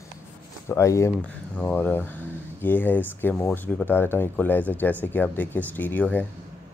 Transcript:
तो आइए, और ये है इसके मोड्स भी बता देता हूँ। इक्वलाइज़र जैसे कि आप देखिए स्टीरियो है।